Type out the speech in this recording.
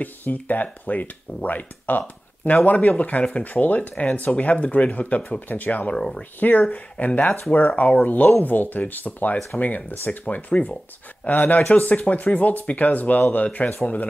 To heat that plate right up. Now I want to be able to kind of control it, and so we have the grid hooked up to a potentiometer over here, and that's where our low voltage supply is coming in, the 6.3 volts. Now I chose 6.3 volts because, well, the transformer that